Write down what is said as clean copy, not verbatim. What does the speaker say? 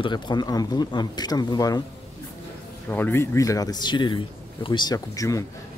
Faudrait prendre un putain de bon ballon. Genre lui, il a l'air d'être stylé, lui. Russie à Coupe du Monde.